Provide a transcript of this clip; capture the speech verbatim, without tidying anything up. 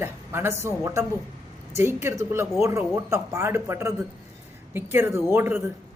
மனசும் உடம்பும் ஜெயிக்கிறதுக்குள்ளே ஓடுற ஓட்டம், பாடுபடுறது, நிற்கிறது, ஓடுறது.